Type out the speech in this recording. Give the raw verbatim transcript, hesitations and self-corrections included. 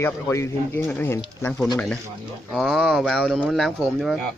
ครับคนทีมที่ไม่เห็นล้างโฟมตรงไหนนะ อ๋อแววตรงนู้นล้างโฟมใช่ไหม